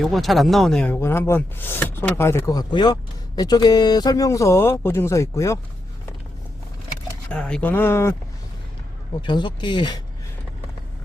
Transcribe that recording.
요건 잘 안 나오네요. 요건 한번 손을 봐야 될 것 같고요. 이쪽에 설명서, 보증서 있고요. 아, 이거는 뭐 변속기.